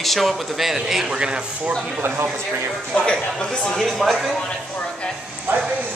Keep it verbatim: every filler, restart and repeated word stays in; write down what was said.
Show up with the van at eight, we're gonna have four people to help us bring everything. Okay, but listen, here's my thing. On at four, okay? My thing is.